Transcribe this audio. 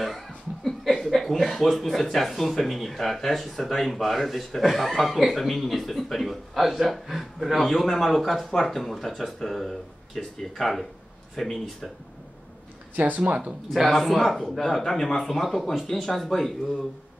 Cum poți tu să-ți asumi feminitatea și să dai în bară, deci că de fapt factorul feminin este superior. Așa, bravo. Eu mi-am alocat foarte mult această chestie, cale feministă. Ți-ai asumat-o. Mi-am asumat-o, da, mi-am asumat-o conștient și am zis, băi,